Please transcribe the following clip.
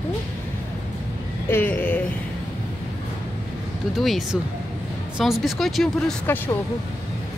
Tudo isso. São os biscoitinhos para os cachorros.